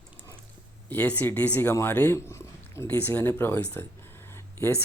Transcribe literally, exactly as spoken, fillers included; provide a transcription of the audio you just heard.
AC డీసీగా మారి డీసీగానే ప్రవహిస్తుంది. AC.